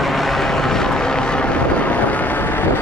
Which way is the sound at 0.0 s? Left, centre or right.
Centre.